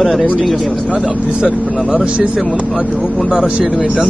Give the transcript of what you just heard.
కాదు ఆఫీసర్, ఇప్పుడు నన్ను అరెస్ట్ చేసే ముందు నాకు ఇవ్వకుండా అరెస్ట్ చేయడం ఏంటంటే.